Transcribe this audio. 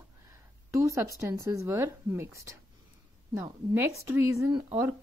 Two substances were mixed. Now next reason or